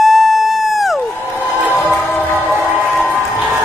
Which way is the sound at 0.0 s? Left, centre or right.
Centre.